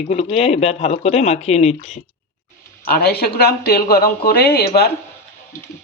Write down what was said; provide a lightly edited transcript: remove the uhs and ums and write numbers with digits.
এগুলোকে এবার ভালো করে মাখিয়ে নিচ্ছি। 250 গ্রাম তেল গরম করে এবার।